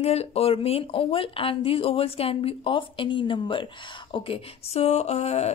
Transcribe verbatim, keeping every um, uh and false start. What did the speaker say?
Or main oval, and these ovals can be of any number. Okay, so uh,